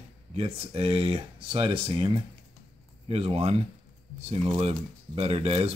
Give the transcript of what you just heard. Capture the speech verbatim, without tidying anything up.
Gets a psittacine. Here's one. Seen to live better days.